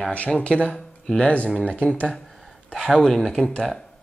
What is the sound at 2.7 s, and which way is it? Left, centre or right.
Speech, centre.